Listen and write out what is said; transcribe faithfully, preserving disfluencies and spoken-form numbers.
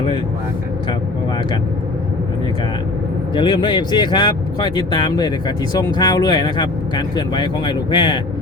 เลย ว่ากัน ครับมาว่ากัน อันนี้ก็ อย่าลืมด้วย FC ครับค่อยติดตามเลยเดี๋ยวก็ที่ส่งข่าวเรื่อยนะครับ การเคลื่อนไหวของไอ้ลูกแพร.